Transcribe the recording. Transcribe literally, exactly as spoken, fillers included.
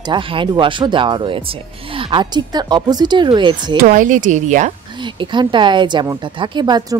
Hand ওয়াশও দেওয়া রয়েছে। আর ঠিক তার অপোজিটে রয়েছে টয়লেট এরিয়া। এখানটায় যেমনটা থাকে বাথরুম।